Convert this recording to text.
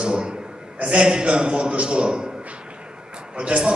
Ez egyik nagyon fontos dolog. Hogyha ezt